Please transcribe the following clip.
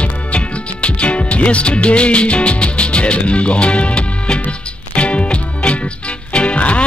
Yesterday, dead and gone. I